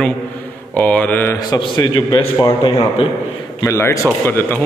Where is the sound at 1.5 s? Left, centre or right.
Left.